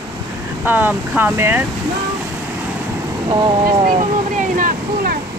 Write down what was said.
Comment. No. Oh. Just leave them over there in that cooler.